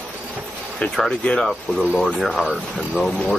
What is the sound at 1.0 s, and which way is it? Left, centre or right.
Speech, centre.